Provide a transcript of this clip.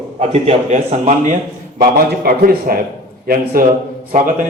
अतिथी आपल्या सन्माननीय बाबाजी काठोडे साहेब यांचं स्वागत आणि.